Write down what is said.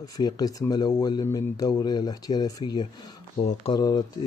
في قسم الأول من دوري الاحترافية. وقررت.